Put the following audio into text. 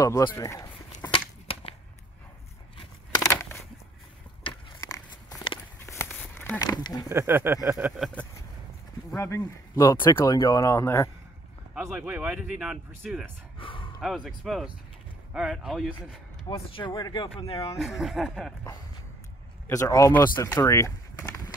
Oh, bless me. Rubbing. Little tickling going on there. I was like, wait, why did he not pursue this? I was exposed. All right, I'll use it. I wasn't sure where to go from there, honestly. Guys are almost at 3.